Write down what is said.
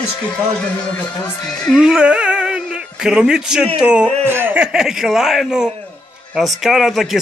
Тешко и тажно нема да постне. Не, не, кромитчето клаено, а скарата ќе.